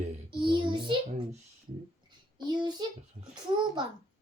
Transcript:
이유식? 한시, 이유식 두 번.